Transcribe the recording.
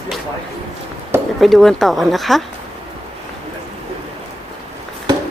เดี๋ยวไปดูกันต่อนะคะ